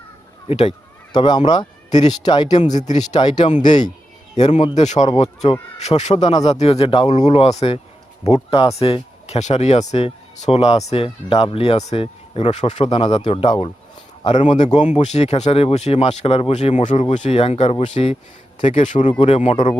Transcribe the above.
এটাই। তবে আমরা 30টা আইটেম, যে 30টা আইটেম দেই, এর মধ্যে সর্বোচ্চ শস্যদানা জাতীয় যে ডাউলগুলো আছে, ভুট্টা আছে, খেসারি আছে, ছোলা আছে, ডাবলি আছে, এগুলো শস্যদানা জাতীয় ডাউল। আর এর মধ্যে গম ভুসি, খেসারি ভুসি, মাসকালার ভুসি, মসুর ভুসি, অ্যাঙ্কার ভুসি থেকে শুরু করে মটর।